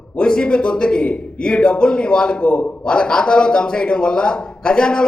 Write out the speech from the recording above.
YCP తొత్తుకి ఈ డబ్బుల్ని వాళ్ళ ఖాతాలో జమ చేయడం వల్ల ఖజానాలో.